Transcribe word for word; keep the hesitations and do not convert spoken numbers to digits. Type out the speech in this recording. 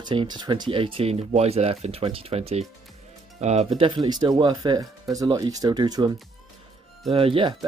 To twenty eighteen Y Z F in twenty twenty. Uh, but definitely still worth it. There's a lot you can still do to them. Uh, yeah.